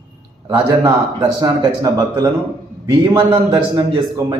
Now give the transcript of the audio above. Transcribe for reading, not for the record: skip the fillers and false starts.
రాజన్న దర్శనానికి వచ్చిన భక్తులను భీమన్నను దర్శనం చేసుకోమని.